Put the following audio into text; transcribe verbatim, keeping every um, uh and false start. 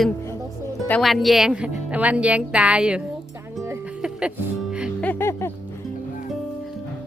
เราต้องสู้ ตะวันแยง ตะวันแยงตาอยู่ จังเลย